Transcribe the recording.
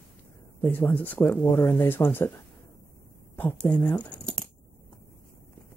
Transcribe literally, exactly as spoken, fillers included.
These ones that squirt water and these ones that pop them out.